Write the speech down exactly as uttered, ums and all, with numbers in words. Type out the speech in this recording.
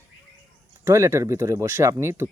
টয়লেটের ভিতরে বসে আপনি।